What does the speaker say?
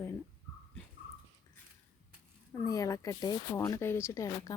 ഒന്ന് ഇളക്കട്ടെ, ഫോൺ കയ്യിൽ വെച്ചിട്ട് ഇളക്കാൻ.